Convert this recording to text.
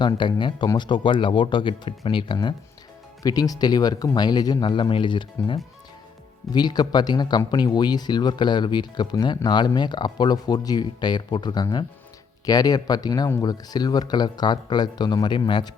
டேங்குங்க. டொமஸ்டோக்வால் லவோட்டோ kit fit பண்ணியிருக்காங்க. Fittings தெளிவாக இருக்குது. மைலேஜும் நல்ல மைலேஜ் இருக்குங்க. வீல் கப் பார்த்தீங்கன்னா company OE silver colour wheel கப்புங்க. நாலுமே அப்போலோ 4G tyre போட்டிருக்காங்க. கேரியர் பார்த்தீங்கன்னா உங்களுக்கு silver colour car கலருக்கு தகுந்த மாதிரி மேட்ச்.